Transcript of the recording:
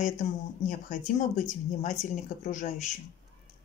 Поэтому необходимо быть внимательнее к окружающим.